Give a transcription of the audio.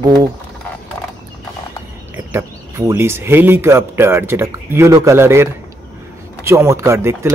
একটা police helicopter, যেটা yellow কালারের, চমৎকার দেখতে।